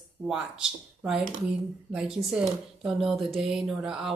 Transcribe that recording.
watch, right? We, like you said, don't know the day nor the hour.